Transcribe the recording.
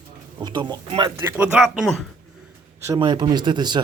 В тому метрі квадратному ще має поміститися.